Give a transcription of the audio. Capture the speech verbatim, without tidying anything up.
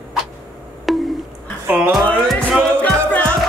Orange mocha.